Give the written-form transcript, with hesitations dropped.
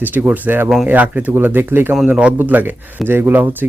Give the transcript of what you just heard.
সৃষ্টি করছে এবং এই আকৃতিগুলো দেখলেই কেমন যেন অদ্ভুত লাগে যে এগুলা হচ্ছে।